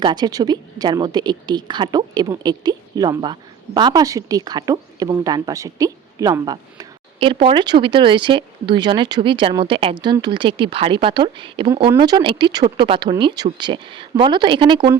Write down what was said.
গাছের ছবি, যার মধ্যে একটি খাটো এবং একটি লম্বা। বাঁ পাশেরটি খাটো এবং ডান পাশেরটি লম্বা। এর পরের ছবিতে রয়েছে দুইজনের ছবি, যার মধ্যে একজন তুলছে একটি ভারী পাথর এবং অন্যজন একটি ছোট্ট পাথর নিয়ে ছুটছে। বলো তো এখানে কোন